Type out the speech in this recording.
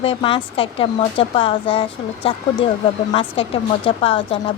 মাছ কাটটা মজা পাওয়া যায়, আসলে চাকু দিয়ে ওইভাবে মাছ কাটটা মজা পাওয়া যায় না।